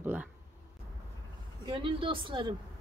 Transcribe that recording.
Abla. Gönül dostlarım.